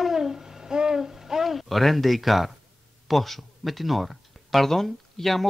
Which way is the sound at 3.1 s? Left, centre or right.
Centre.